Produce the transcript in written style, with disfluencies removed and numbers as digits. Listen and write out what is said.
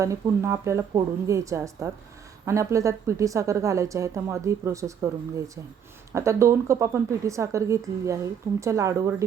आणि पुन्हा आपल्याला फोडून घ्यायचे असतात आणि आपल्याला त्यात पिठी साखर घालायची आहे, त्यामुळे आधी प्रोसेस करून घ्यायची आहे. आता 2 कप आपण पिठी साखर घेतलेली आहे. तुमच्या लाडूवर.